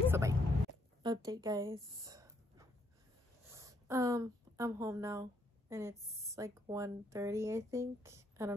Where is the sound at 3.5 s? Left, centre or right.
Centre.